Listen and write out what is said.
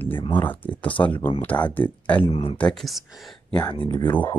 لمرض التصلب المتعدد المنتكس، يعني اللي بيروحوا.